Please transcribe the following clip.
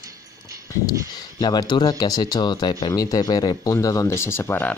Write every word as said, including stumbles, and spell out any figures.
La abertura que has hecho te permite ver el punto donde se separan.